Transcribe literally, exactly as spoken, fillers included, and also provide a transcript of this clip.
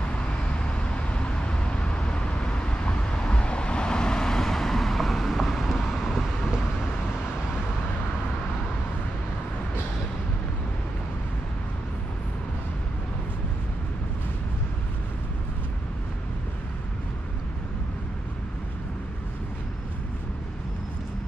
(no speech)